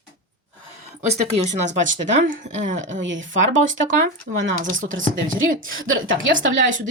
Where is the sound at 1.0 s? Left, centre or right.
Right.